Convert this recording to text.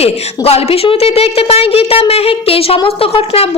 গল্পের শুরুতে দেখতে পাই গীতা মেহেককে সমস্ত ঘটনা।